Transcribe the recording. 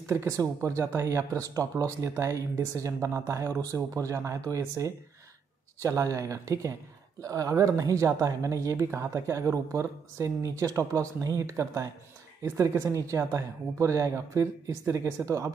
तरीके से ऊपर जाता है या फिर स्टॉप लॉस लेता है, इंडिसीजन बनाता है और उसे ऊपर जाना है तो ऐसे चला जाएगा, ठीक है। अगर नहीं जाता है, मैंने ये भी कहा था कि अगर ऊपर से नीचे स्टॉप लॉस नहीं हिट करता है, इस तरीके से नीचे आता है, ऊपर जाएगा, फिर इस तरीके से, तो आप।